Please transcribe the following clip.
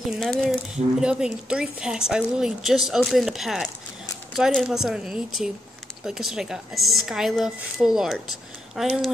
Another video opening 3 packs. I literally just opened a pack. So I didn't post that on YouTube, but guess what I got? A Skyla full art. I am